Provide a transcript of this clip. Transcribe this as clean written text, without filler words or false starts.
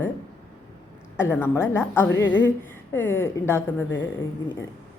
അല്ല, നമ്മളല്ല, അവർ ഉണ്ടാക്കുന്നത്.